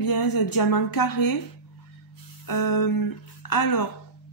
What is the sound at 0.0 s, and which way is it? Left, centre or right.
Speech, left.